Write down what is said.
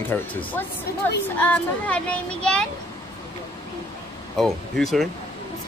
Characters. What's her name again? Oh, who, sorry? What's